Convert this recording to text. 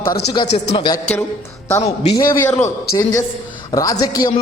తరచుగా చేస్తున్న వ్యాఖ్యలు, తను బిహేవియర్లో చేంజెస్, రాజకీయంలో.